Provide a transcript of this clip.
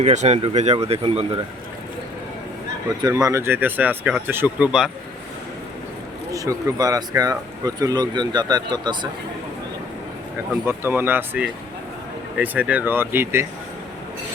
ইমিগ্রেশনে ঢুকে যাব। দেখুন বন্ধুরা, প্রচুর মানুষ যাইতেছে। আজকে হচ্ছে শুক্রবার, শুক্রবার আজকে প্রচুর লোকজন যাতায়াত করতেছে। এখন বর্তমানে আছি এই সাইডে র ডিতে।